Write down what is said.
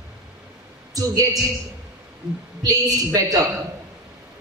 to get placed better.